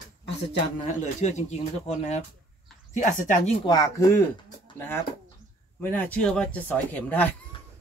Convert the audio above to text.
อัศจรรย์นะฮะเหลือเชื่อจริงๆนะทุกคนนะครับ ที่อัศจรรย์ยิ่งกว่าคือนะครับ ไม่น่าเชื่อว่าจะสอยเข็มได้